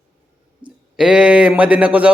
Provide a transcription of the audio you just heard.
ए, मध्ये नको जाऊ.